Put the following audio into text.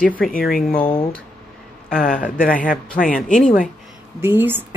Different earring mold that I have planned. Anyway, these